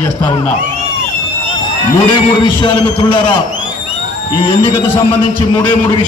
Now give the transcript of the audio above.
చేస్తా ఉన్నా. మూడే మూడు విషయాలు మిత్రులారా, ఈ ఎన్నికకు సంబంధించి మూడే మూడు విషయాలు.